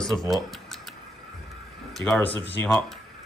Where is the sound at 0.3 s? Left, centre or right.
Centre.